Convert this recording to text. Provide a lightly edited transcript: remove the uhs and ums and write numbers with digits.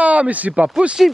Mais c'est pas possible.